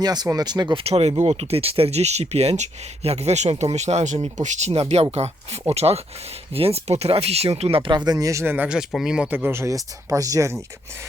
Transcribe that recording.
Dnia słonecznego wczoraj było tutaj 45. Jak weszłem, to myślałem, że mi pościna białka w oczach, więc potrafi się tu naprawdę nieźle nagrzać, pomimo tego, że jest październik.